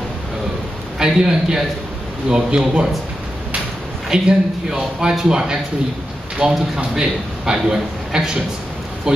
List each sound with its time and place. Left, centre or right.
0.9 s speech: centre
4.1 s speech: centre